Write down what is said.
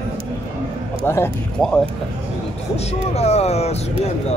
Ah bah, je crois, ouais. Il est trop chaud là, Soufiane là.